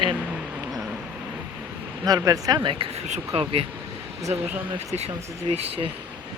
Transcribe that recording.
Norbertanek w Żukowie, założony w 1200.